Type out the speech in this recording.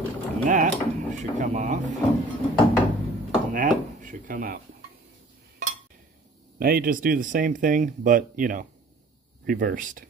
And that should come off. And that should come out. Now you just do the same thing, but, you know, reversed.